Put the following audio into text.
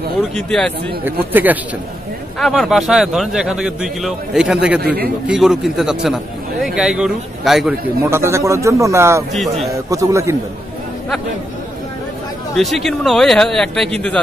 গরু কিনতে আসছি। কোত্থেকে আসছেন? আমার বাসায় ধরেন যে এখান থেকে 2 কিলো। এইখান থেকে 2 কিলো। কি গরু কিনতে যাচ্ছেন আপনি? এই গাই গরু। গাই গরু কি মোটা তাজা করার জন্য না? জি জি। কতগুলো কিনবেন? বেশি কিনবো না, ওই একটাই কিনতে।